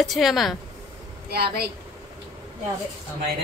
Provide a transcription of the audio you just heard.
వచ్చాయమ్మా? 50. 50.